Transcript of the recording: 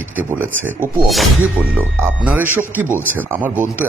ফিরতে বলেছে। অপু অবাক হয়ে বলল, আপনারা এসব কি বলছেন? আমার বোন তো